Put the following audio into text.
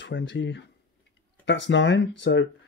20. That's 9, so